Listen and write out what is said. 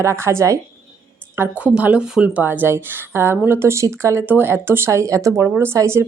রাখা যায় আর খুব ভালো ফুল পাওয়া যায়। মূলত শীতকালে তো এত বড় বড় সাইজের।